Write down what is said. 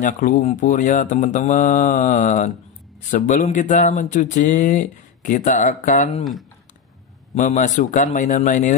Lumpur ya teman-teman. Sebelum kita mencuci, kita akan memasukkan mainan-mainan.